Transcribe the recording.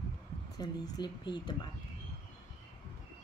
សាលី sleepy តបាត់។